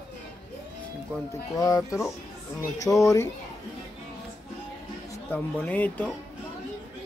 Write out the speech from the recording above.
54, unos chori. Están bonitos.